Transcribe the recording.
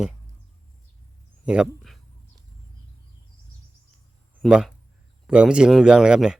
นี่ครับ เห็นบ่ เปลือกมันสีเหลืองๆเลยครับเนี่ย